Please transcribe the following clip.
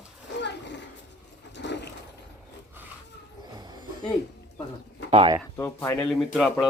આયા. તો ફાઇનલી મિત્રો, આપણે.